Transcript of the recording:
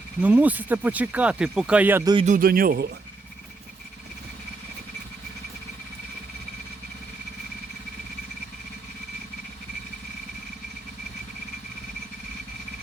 Ну мусите почекати, поки я дойду до нього.